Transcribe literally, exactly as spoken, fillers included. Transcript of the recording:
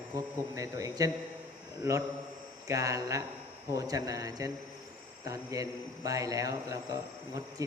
ควบคุมในตัวเอง เช่น ลดกาลโภชนา เช่น ตอนเย็นบ่ายแล้วเราก็งดกิน